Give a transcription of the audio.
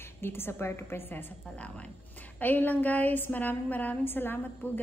Dito sa Puerto Princesa, Palawan. Ayun lang guys, maraming maraming salamat po.